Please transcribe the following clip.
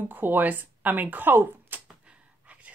Course, I mean, coat.